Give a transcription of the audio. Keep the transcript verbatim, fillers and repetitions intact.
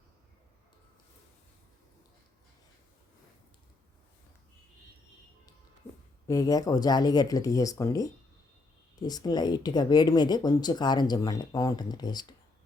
వేగాక ఒక జాలి గరిటెలో తీసేసుకోండి. తీసుకుని లైట్గా వేడి మీదే కొంచెం కారం చిమ్మండి, బాగుంటుంది టేస్ట్.